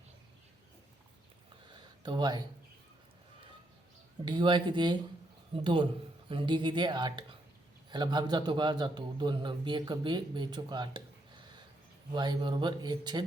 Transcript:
तर Y D Y किती आहे? 2. आणि डी किती आहे? 8. याला भाग जातो का? जातो. 2 बे एक बे, बे चोक 8. वाय बरोबर 1 छेद.